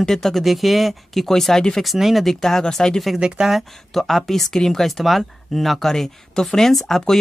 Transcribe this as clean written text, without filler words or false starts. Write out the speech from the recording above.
घंटे तक देखिए कि कोई साइड इफेक्ट्स नहीं ना दिखता है। अगर साइड इफेक्ट दिखता है तो आप इस क्रीम का इस्तेमाल ना करें। तो फ्रेंड्स, आपको।